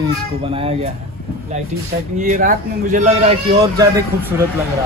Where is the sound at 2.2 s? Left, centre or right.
Right.